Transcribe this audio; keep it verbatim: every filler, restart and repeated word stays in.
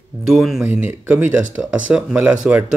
दोन महिने कमी जास्त असं मला असं वाटतं.